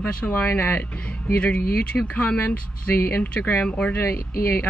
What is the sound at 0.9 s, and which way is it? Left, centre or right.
Speech, left.